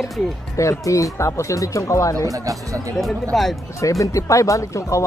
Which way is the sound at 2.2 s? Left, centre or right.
Right.